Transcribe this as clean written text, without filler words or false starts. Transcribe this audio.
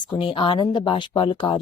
ఆనంద బాష్పాలు.